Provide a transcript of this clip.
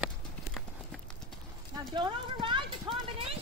Now don't override the combination.